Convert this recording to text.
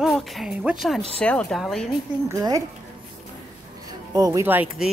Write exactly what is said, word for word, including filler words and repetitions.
Okay, what's on sale, Dolly? Anything good? Oh, we like these.